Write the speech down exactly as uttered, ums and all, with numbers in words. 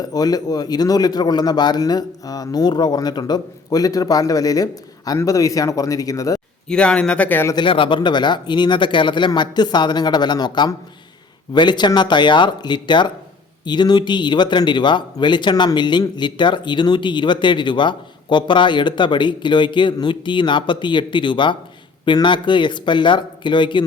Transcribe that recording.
ഒരു ഇരുന്നൂറ് ലിറ്റർ കൊള്ളുന്ന ബാരലിന് ആ, നൂറ് രൂപ കുറഞ്ഞിട്ടുണ്ട്. ഒരു ലിറ്റർ പാലിന്റെ വിലയിൽ അൻപത് പൈസയാണ് കുറഞ്ഞിരിക്കുന്നത്. ഇതാണ് ഇന്നത്തെ കേരളത്തിലെ റബ്ബറിന്റെ വില. ഇനി ഇന്നത്തെ കേരളത്തിലെ മറ്റ് സാധനങ്ങളുടെ വില നോക്കാം. വെളിച്ചെണ്ണ തയ്യാർ ലിറ്റർ ഇരുന്നൂറ്റി ഇരുപത്തിരണ്ട് രൂപ. വെളിച്ചെണ്ണ മില്ലിംഗ് ലിറ്റർ ഇരുന്നൂറ്റി ഇരുപത്തേഴ് രൂപ. കൊപ്ര എടുത്തപടി കിലോയ്ക്ക് നൂറ്റി നാൽപ്പത്തി എട്ട് രൂപ. പിണ്ണാക്ക് എക്സ്പെല്ലർ കിലോയ്ക്ക്.